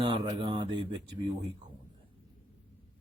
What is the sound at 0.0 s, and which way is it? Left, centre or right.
Speech, right.